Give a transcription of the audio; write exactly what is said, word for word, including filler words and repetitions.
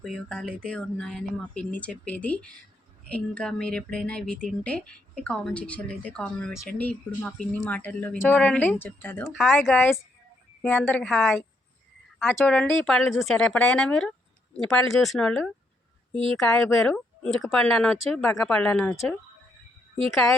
ఉపయోగాలు అయితే ఉన్నాయని మా పిన్ని చెప్పేది. ఇంకా మీరు ఎప్పుడైనా ఇవి తింటే కామెంట్ సెక్షన్లో అయితే కామెంట్ పెట్టండి. ఇప్పుడు మా పిన్ని మాటల్లో చూడండి. ఏం చెప్తాదో. హాయ్ గాయ్స్, మీ అందరికి హాయ్. ఆ చూడండి, ఈ పళ్ళు చూసారు ఎప్పుడైనా మీరు? ఈ పళ్ళు చూసిన వాళ్ళు, ఈ కాయ పేరు ఇరుకు పండు అనవచ్చు, బంక పళ్ళు అనవచ్చు. ఈ కాయ.